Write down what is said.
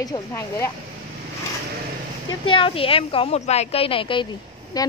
Trưởng thành rồi đấy ạ. Tiếp theo thì em có một vài cây này, cây gì?